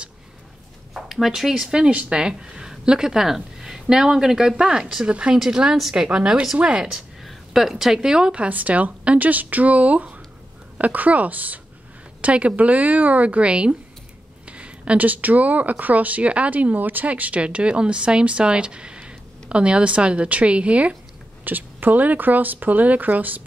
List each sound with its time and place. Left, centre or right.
0.9 s speech: centre
1.9 s speech: right
2.1 s speech: centre
7.2 s a woman's voice: centre; by 8.5 s right
8.5 s speech: right
21.5 s a woman's voice: right